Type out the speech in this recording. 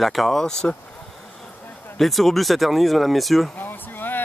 La casse. Les tirs au but s'éternisent, mesdames, messieurs.